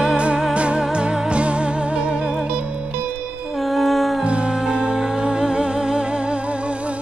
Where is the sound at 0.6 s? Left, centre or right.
Right.